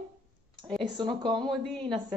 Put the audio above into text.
E sono comodi in assenza.